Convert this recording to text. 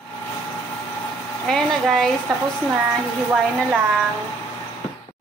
Ayan na guys, tapos na. Hihiwain na lang.